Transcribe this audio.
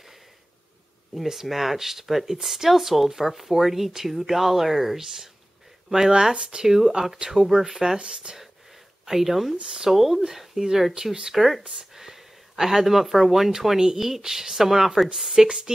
mismatched, but it still sold for $42. My last two Octoberfest items sold. These are two skirts. I had them up for $120 each. Someone offered $60.